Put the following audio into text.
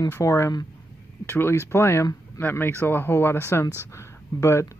For him to at least play him. That makes a whole lot of sense. But